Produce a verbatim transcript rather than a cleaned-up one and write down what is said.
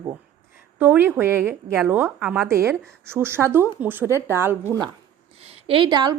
তৈরি হয়ে গেল আমাদের সুস্বাদু মুসুরের ডাল ভুনা। এই ডাল।